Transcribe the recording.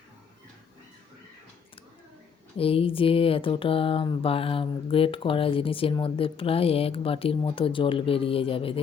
এই যে এতটা গ্রেট করা জিনিসের মধ্যে প্রায় এক বাটির মতো জল বেরিয়ে যাবে।